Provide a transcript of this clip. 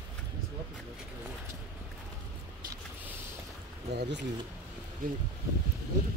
Nah, just leave it. Leave it.